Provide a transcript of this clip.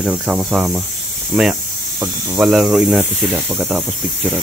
Sila magsama-sama. Mamaya, pagpapalaruin natin sila pagkatapos picturean.